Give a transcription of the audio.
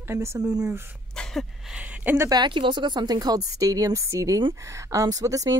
I miss a moonroof. In the back, you've also got something called stadium seating. So what this means